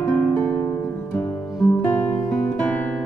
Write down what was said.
(no speech)